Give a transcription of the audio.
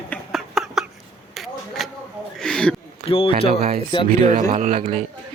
Hello guys, ভিডিওটা ভালো লাগলে।